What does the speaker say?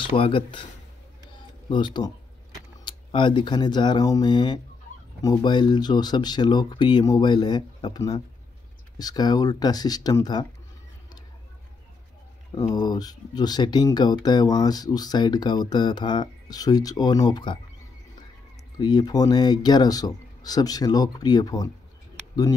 स्वागत दोस्तों, आज दिखाने जा रहा हूँ मैं मोबाइल जो सबसे लोकप्रिय मोबाइल है अपना। इसका उल्टा सिस्टम था और जो सेटिंग का होता है वहाँ उस साइड का होता था switch on off का। तो ये फ़ोन है 1100, सबसे लोकप्रिय फ़ोन दुनिया।